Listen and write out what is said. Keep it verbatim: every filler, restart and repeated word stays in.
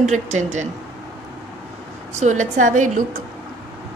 Tendon. So let's have a look.